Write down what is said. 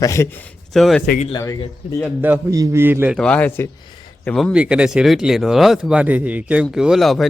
ભાઈ જોવે છે કેટલા વાગ્યા, ઘડિયાળ 10:20 20 લેટ વાહે છે. ને મમ્મી કરે છે રોટલીનો રથ બાંધે છે, કેમ કે ઓલા ભાઈ.